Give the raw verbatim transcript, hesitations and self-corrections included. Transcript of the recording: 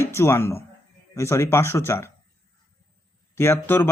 চুয়ান্ন, সরি, পাঁচশো চার, তিয়াত্তর।